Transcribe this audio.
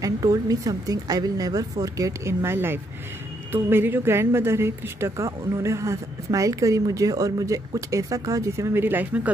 And told me something I will never forget in my life. तो मेरी जो grand mother है Crysta का, उन्होंने स्माइल करी मुझे और मुझे कुछ ऐसा कहा जिसे मैं मेरी लाइफ में।